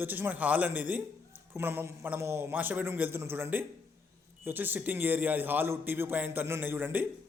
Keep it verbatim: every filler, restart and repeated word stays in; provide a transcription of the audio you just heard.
వచ్చేసి మనకి హాల్ అండి ఇది. ఇప్పుడు మనం మనము మాస్టర్ బెడ్రూమ్కి వెళ్తున్నాం చూడండి. ఇది వచ్చేసి సిట్టింగ్ ఏరియా, ఇది hall, TV point అన్నీ ఉన్నాయి చూడండి.